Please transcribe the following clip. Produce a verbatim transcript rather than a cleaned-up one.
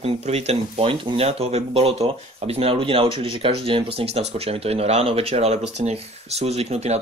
Ten prvý ten point u mňa toho webu bolo to, aby sme na ľudí naučili, že každý deň proste nech si tam skočia, mi to jedno ráno, večer, ale proste nech sú zvyknutí na